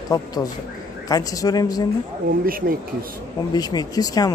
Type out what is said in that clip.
Top toza. Qancha so'raymiz endi? 15 200. 15 200 kam.